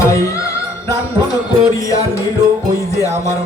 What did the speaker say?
রান্ধন করিয়া নিল ওই যে আমার।